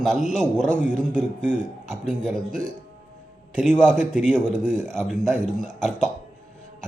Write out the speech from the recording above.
நல்ல உறவு இருந்திருக்கு அப்படிங்கிறது தெளிவாக தெரிய வருது அப்படின்னு தான் இருந்த அர்த்தம்.